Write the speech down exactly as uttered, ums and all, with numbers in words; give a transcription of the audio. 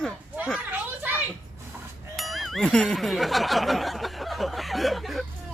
One, two, three.